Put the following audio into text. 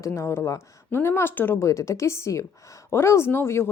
На орла. Ну, нема що робити, таки сів. Орел знов його.